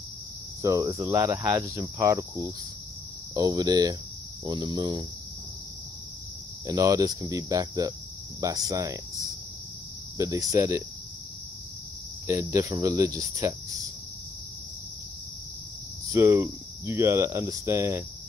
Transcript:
So it's a lot of hydrogen particles over there on the moon. And all this can be backed up by science. But they said it in different religious texts. So you got to understand.